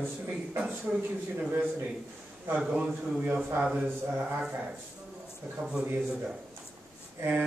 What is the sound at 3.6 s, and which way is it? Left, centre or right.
Speech, centre.